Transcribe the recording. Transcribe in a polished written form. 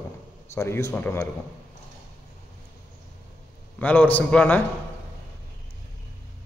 இருக்கும். Sorry, use பண்ணுற மாதிரி இருக்கும். மேலே ஒரு சிம்பிளான.